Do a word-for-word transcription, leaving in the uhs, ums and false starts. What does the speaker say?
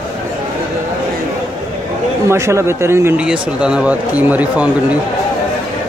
माशाल्लाह बेहतरीन भिंडी है सुल्तानाबाद की मरी फार्म भिंडी।